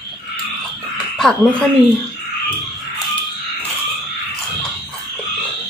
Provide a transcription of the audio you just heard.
ผักไม่ค่อยมี